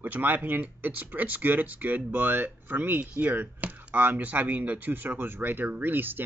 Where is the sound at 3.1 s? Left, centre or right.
Right.